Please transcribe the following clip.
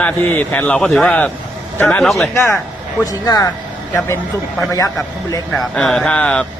น้าที่แทนเราก็ถือว่าชนะน็อกเลย คู่ชิงก็จะเป็นสุพรรณพยัคฆ์กับซุปเปอร์เล็กนะครับ ถ้า